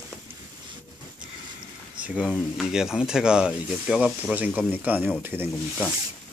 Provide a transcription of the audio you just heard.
지금 이게 상태가 이게 뼈가 부러진 겁니까? 아니면 어떻게 된 겁니까?